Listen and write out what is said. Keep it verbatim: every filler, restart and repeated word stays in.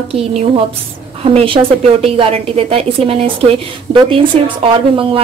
कि new herbs हमेशा से प्योरिटी की गारंटी देता है, इसलिए मैंने इसके दो तीन सीड्स और भी मंगवाए।